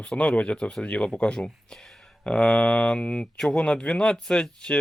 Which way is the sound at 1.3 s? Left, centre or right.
Centre.